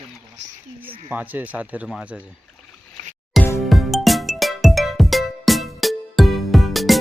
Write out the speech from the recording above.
পাঁচে সাতের মাছ আছে।